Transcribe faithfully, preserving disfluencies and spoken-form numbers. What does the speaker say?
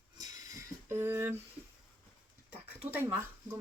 Yy, tak, tutaj ma go.